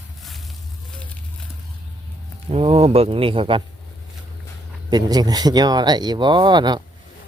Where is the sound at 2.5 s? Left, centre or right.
Right.